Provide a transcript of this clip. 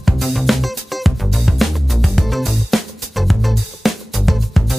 (no speech)